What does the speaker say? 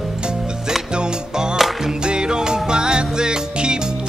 They don't bark and they don't bite, they keep.